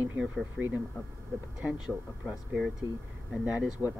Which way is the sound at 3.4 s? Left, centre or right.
Right.